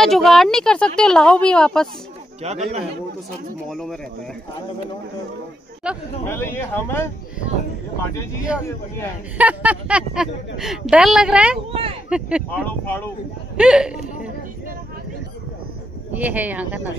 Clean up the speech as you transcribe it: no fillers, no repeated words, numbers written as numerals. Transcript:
जुगाड़ नहीं कर सकते हो, लाओ भी वापस। क्या करना है? वो तो सब मॉलों में रहता है। पहले ये हम है, ये भाटिया जी है, ये बनिया है। डर लग रहा है। फाड़ो फाड़ो। ये है यहाँ का नजारा।